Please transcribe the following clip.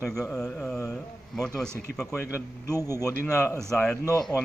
Voždovac je ekipa koja igra dugo godina zajedno.